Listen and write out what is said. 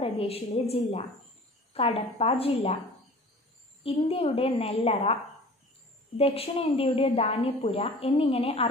ആന്ധ്രാപ്രദേശിലെ ജില്ല? കടപ്പ ജില്ല. ഇന്ത്യയുടെ നെല്ലറ, ദക്ഷിണേന്ത്യയുടെ ധാന്യപ്പുര എന്നിങ്ങനെ.